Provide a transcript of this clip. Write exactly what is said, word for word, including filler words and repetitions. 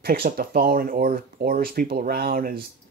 picks up the phone and order, orders people around and is